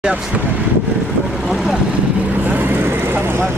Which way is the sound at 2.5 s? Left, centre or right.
Right.